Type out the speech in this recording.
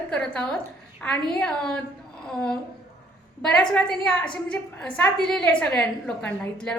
करत आहोत आणि बऱ्याच वेळा त्यांनी असे म्हणजे साथ दिलेली आहे सगळ्या लोकांना इथल्या.